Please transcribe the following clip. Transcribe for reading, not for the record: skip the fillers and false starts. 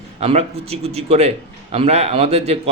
আমরা কুচি কুচি করে আমরা আমাদের যে।